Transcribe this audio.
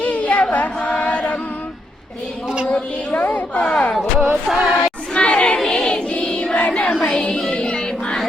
వ్యవహారం త్రిమూర్తి రూపా ఓ సాయి. స్మరణే జీవనమై.